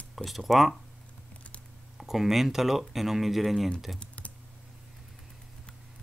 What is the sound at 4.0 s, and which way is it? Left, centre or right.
Typing, left.